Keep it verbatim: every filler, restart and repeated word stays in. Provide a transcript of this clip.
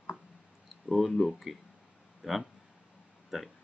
وأقول له okay. تمام. طيب.